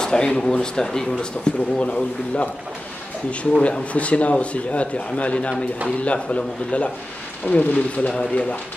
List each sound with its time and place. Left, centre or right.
0.0 s a man's voice: centre